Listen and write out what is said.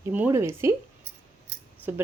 ఈ మూడు వేసి శుభ్రంగా.